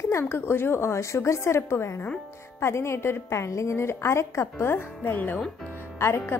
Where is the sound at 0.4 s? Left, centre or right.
Left.